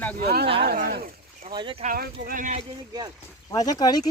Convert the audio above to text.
નાખજો. આજે ખાવાનો પ્રોગ્રામ આવી જશે ઘેર. આજે કઢી.